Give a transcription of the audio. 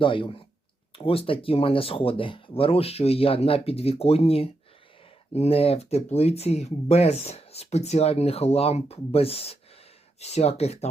Ось такі в мене сходи. Вирощую я на підвіконні, не в теплиці, без спеціальних ламп, без всяких там.